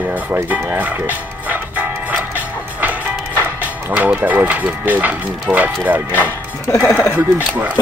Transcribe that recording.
That's why you're getting your ass kicked. I don't know what that was you just did, but you need to pull that shit out again.